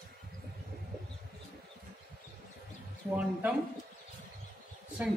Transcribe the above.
Quantum संख्या।